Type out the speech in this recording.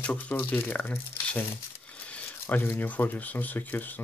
Çok zor değil yani. Alüminyum folyosunu söküyorsunuz.